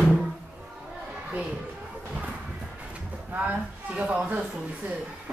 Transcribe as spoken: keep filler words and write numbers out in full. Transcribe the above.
B。来，几个粉红色数一次。